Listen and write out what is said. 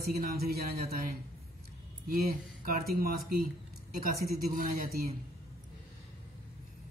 के नाम से भी जाना जाता है। ये कार्तिक मास की 81 तिथि को मनाई जाती है।